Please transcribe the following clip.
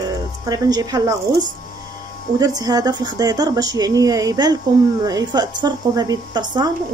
تقريبا جاي بحال la rose، ودرت هذا في الخضيضر باش يعني يبان لكم تفرقوا ما بين الطرسان.